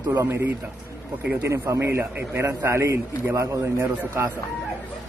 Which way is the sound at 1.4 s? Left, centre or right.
Right.